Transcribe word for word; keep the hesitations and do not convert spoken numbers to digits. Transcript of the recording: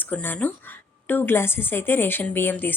తీసుకున్నాను. Two glasses అయితే ration బియ్యం తీసుకున్నాను.